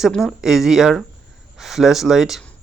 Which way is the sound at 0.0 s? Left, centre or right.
Centre.